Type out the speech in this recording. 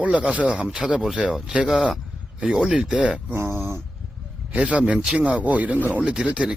올라가서 한번 찾아보세요. 제가 이 올릴 때 회사 명칭하고 이런 건 올려드릴 테니까.